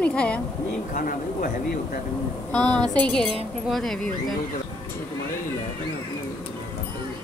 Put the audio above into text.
नहीं खाया? नहीं खाना भाई, वो हैवी होता है। हाँ सही कह रहे हैं, वो बहुत हैवी होता है। ये तुम्हारे लिए लाया था मैं, अपने।